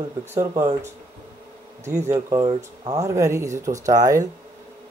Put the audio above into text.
Pixie cuts. These haircuts are very easy to style.